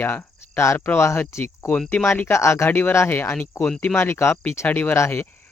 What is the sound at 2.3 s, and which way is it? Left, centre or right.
Speech, left.